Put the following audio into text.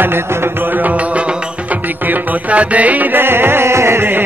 ତୋର ଘର, ଟିକେ ବତା ଦେଇ ରେ।